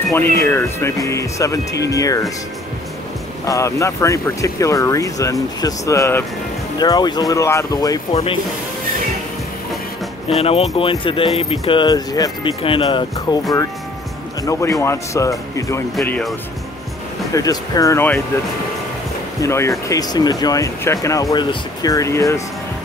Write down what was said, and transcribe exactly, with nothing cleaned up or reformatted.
twenty years, maybe seventeen years. Um, not for any particular reason, it's just uh, they're always a little out of the way for me. And I won't go in today because you have to be kind of covert. Nobody wants uh, you doing videos. They're just paranoid that, you know, you're casing the joint and checking out where the security is.